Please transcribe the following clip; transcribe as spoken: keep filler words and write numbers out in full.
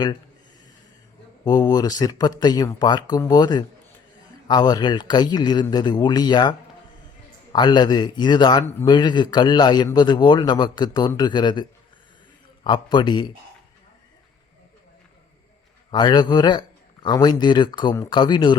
ஒவ்வொரு சிற்பத்தையும் பார்க்கும்போது அவர்கள் கையில் இருந்தது உளியா அல்லது இதுதான் மெழுகு கல்லா என்பது போல் நமக்கு தோன்றுகிறது. அப்படி அழகுற அமைந்திருக்கும் கவினுறு.